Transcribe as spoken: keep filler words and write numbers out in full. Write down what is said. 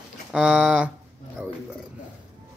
Ah, uh,